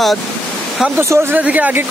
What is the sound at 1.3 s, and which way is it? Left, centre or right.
Speech, centre.